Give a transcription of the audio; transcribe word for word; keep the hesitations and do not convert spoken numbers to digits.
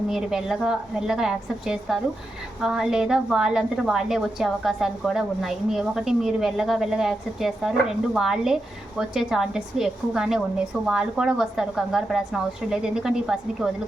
మీరు వెళ్ళగా వెళ్ళగా యాక్సెప్ట్ చేస్తారు, లేదా వాళ్ళంతటా వాళ్ళే వచ్చే అవకాశాలు కూడా ఉన్నాయి. మీ ఒకటి మీరు వెళ్ళగా వెళ్ళగా యాక్సెప్ట్ చేస్తారు, రెండు వాళ్ళే వచ్చే ఛాన్సెస్ ఎక్కువగానే ఉన్నాయి. సో వాళ్ళు కూడా వస్తారు, కంగారు పడాల్సిన అవసరం లేదు. ఎందుకంటే ఈ పర్సన్కి వదులు.